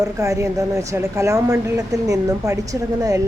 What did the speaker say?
ഒരു കാര്യം എന്താണെന്ന് വെച്ചാൽ കലാമണ്ഡലത്തിൽ നിന്നും പഠിച്ചിറങ്ങുന്ന.